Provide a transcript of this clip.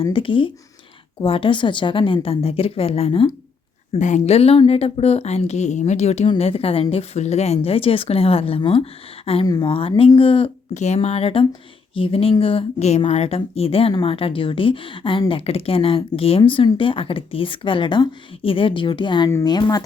మంత్కి క్వార్టర్స్ వచ్చాక నేను తన దగ్గరికి వెళ్ళాను. బెంగళూరులో ఉండేటప్పుడు ఆయనకి ఏమీ డ్యూటీ ఉండేది కదండి, ఫుల్గా ఎంజాయ్ చేసుకునే వాళ్ళము. And morning game ఆడటం, ఈవినింగ్ గేమ్ ఆడటం, ఇదే అన్నమాట డ్యూటీ. అండ్ ఎక్కడికైనా గేమ్స్ ఉంటే అక్కడికి తీసుకువెళ్ళడం, ఇదే డ్యూటీ. అండ్ మేము మాత్రం.